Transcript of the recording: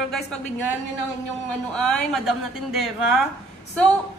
Guys, pagbigyan niyo ng inyong ano ay, madam na tindera. So,